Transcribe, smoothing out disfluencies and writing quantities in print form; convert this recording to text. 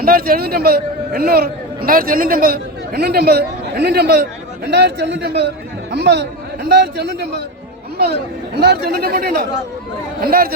2750, 800, 2850, 850, 850, 2850, 50, 2850, 50, 2850 ഉണ്ടോ? 2000.